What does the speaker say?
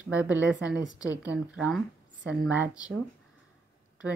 Bible lesson is taken from Saint Matthew.